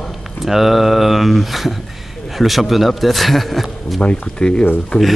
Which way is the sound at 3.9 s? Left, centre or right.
Left.